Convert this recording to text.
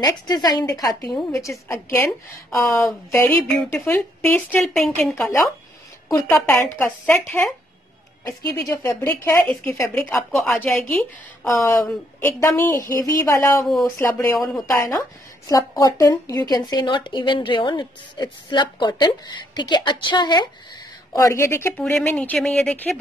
Next design दिखाती हूँ which is again very beautiful pastel pink in colour. Kurta pant का set है। इसकी भी जो फैब्रिक है, इसकी फैब्रिक आपको आ जाएगी एकदम ही हेवी वाला, वो स्लब रेयॉन होता है ना, slub cotton you can say, not even rayon, it's slub cotton, ठीक है, अच्छा है। और ये देखिए पूरे में नीचे में ये देखिए।